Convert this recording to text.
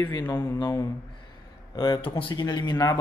Não, eu tô conseguindo eliminar.